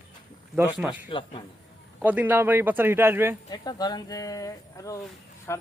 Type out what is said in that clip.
10 মাস। Plus minus. কদিন না এই বাচ্চারা হিটে আসবে? এটা ধরেন যে আরো।